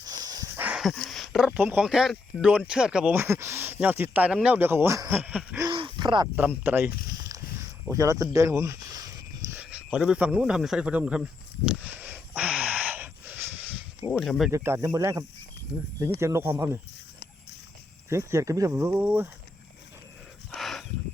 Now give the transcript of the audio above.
รถผมของแท้โดนเชิดครับผม ยาวสีตายน้ำแนวเดียวครับผม พรากตรำไตร โอเคเราจะเดินครับผม ขอเดินไปฝั่งนู้นนะครับใส่ฝั่งนู้นครับ โอ้นี่ครับบรรยากาศยามมื้อแลงครับได้ยินเสียงนกหอมครับนี่ เสียงเขียดกันพี่ครับผมโอ้ย